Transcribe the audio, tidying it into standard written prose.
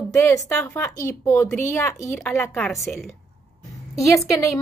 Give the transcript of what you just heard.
De estafa y podría ir a la cárcel. Y es que Neymar